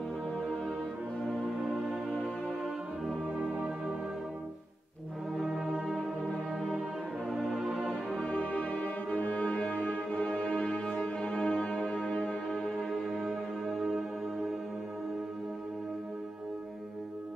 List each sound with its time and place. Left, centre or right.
1.2 s music: left
5.5 s music: right
5.9 s music: left
8.3 s music: left
13.2 s music: centre